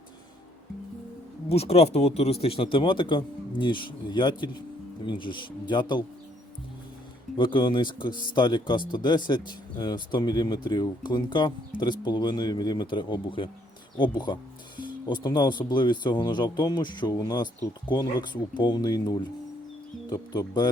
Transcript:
Бушкрафтово-туристична тематика, ніж ятіль, він же ж дятел. Виконаний з сталі К110, 100 мм клинка, 3,5 мм обуха. Основна особливість цього ножа в тому, що у нас тут конвекс у повний нуль. Тобто без